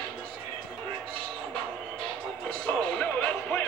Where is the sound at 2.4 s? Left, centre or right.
Centre.